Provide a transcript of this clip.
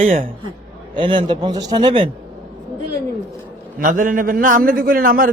ভাইয়া, এই নেন তো 50টা নেবেন? না দিলে নেবেন না। আপনি তো কইলেন আমার।